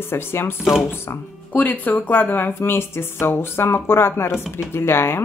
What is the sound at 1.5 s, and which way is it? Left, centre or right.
Speech, left.